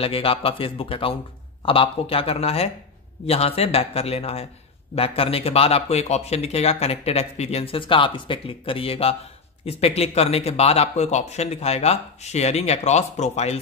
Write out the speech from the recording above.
लगेगा आपका Facebook account. अब आपको क्या करना है, यहाँ से बैक कर लेना है। बैक करने के बाद आपको एक ऑप्शन दिखेगा कनेक्टेड एक्सपीरियंसेस का, आप इस पर क्लिक करिएगा। इस पर क्लिक करने के बाद आपको एक ऑप्शन दिखाएगा sharing across profiles.